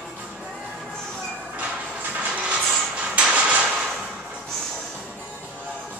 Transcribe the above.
(no speech)